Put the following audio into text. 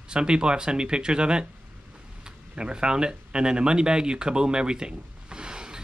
Some people have sent me pictures of it. Never found it. And then the money bag, you kaboom everything.